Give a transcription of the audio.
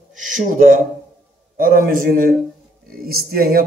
Şurada ara müziğini isteyen yap.